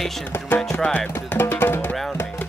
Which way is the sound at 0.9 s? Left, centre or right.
Left.